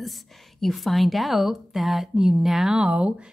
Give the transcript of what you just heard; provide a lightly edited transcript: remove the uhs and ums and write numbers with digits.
You find out that you now